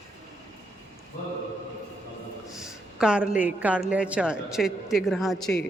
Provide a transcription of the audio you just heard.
कारले कारल्याच्या चैत्यगृहाचे.